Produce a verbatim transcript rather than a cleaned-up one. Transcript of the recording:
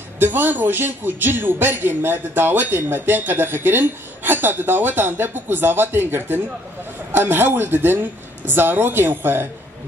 Di van rojên ku cil û bergên me di dawetên me tên qedexekirin, heta di dawetan de bûk û zava tên girtin, em hewl didin zarokên xwe.